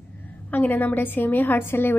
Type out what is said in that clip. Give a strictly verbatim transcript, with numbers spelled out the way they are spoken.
അങ്ങനെ നമ്മുടെ സേമിയ ഹാർട്സ് എല്ലാം.